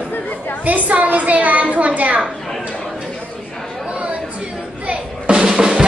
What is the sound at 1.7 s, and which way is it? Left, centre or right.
Speech, right.